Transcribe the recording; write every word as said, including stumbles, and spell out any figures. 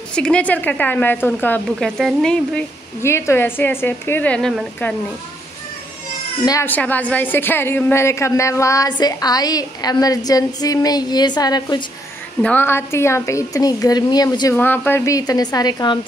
Signature का time आया तो उनका अब्बू कहते हैं नहीं भाई ये तो ऐसे ऐसे फिर है ना। मैंने कहा नहीं, मैं अब शहबाज भाई से कह रही हूँ, मैंने कहा मैं वहाँ से आई एमरजेंसी में ये सारा कुछ ना आती, यहाँ पे इतनी गर्मी है, मुझे वहाँ पर भी इतने सारे काम।